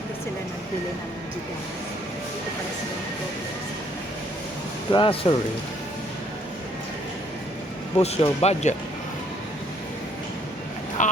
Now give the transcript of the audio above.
Dito sila nagbili ng bigas. Dito pala sila nag-grocery. Grocery. Boost your budget.